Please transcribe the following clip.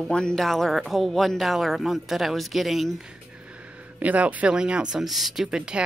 $1, whole $1 a month that I was getting without filling out some stupid tax.